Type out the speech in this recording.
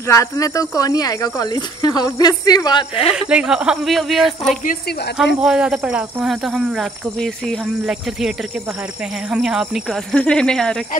रात में तो कौन ही आएगा कॉलेज में, ऑब्वियस सी बात है। लाइक हम भी ऑब्वियस सी बात है। हम बहुत ज़्यादा पढ़ाकू हैं, तो हम रात को भी इसी हम लेक्चर थिएटर के बाहर पे हैं, हम यहाँ अपनी क्लासेस लेने आ रखे।